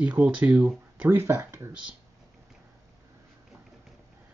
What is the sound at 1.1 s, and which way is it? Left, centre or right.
Speech, right.